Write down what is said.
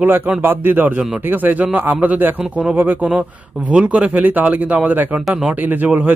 Account বাদ দিয়ে দেওয়ার জন্য, ঠিক আছে। এই জন্য আমরা যদি এখন কোনোভাবে কোনো ভুল করে ফেলি তাহলে কিন্তু আমাদের অ্যাকাউন্টটা not eligible হয়ে।